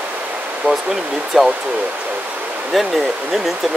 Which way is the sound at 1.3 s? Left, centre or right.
Centre.